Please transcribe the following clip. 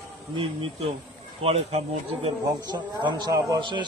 নির্মিত কড়েখা মসজিদের ধ্বংসাবশেষ।